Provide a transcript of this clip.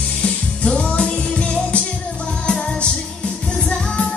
То ли вечер ворожит.